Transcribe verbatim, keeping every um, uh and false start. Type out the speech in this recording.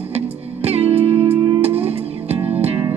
(no speech)